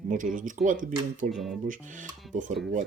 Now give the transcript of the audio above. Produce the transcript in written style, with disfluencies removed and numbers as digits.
Можу роздрукувати білим кольором або ж пофарбувати.